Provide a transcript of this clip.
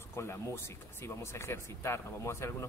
Con la música, ¿sí? Vamos a ejercitarnos, vamos a hacer algunos